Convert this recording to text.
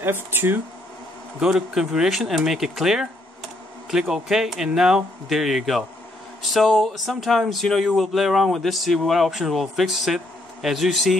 F2, go to configuration and make it clear. Click OK, and now there you go. So sometimes, you know, you will play around with this, see what option will fix it. As you see,